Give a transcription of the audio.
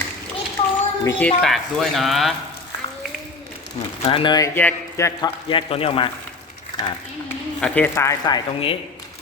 มีปูน มีที่ตักด้วยนะ อันนี้ เนยแยกตัวนี้ออกมา เททรายใส่ตรงนี้